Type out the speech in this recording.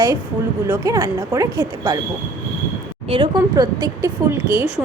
এই ফুলগুলোকে রান্না করে খেতে পারবো। এরকম প্রত্যেকটি ফুলকেই।